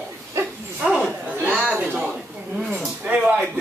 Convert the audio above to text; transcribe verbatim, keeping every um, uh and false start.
Alive and on it. Stay right there.